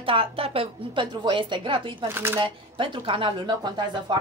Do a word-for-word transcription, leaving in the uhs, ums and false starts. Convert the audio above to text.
Dar pe, pentru voi este gratuit, pentru mine, pentru canalul meu contează foarte